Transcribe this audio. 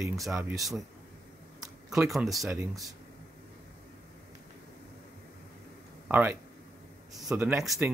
Obviously. Click on the settings. All right, so the next thing